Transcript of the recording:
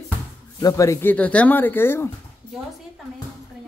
Los periquitos. ¿Usted, Mari, qué dijo? Yo sí, también extrañaba.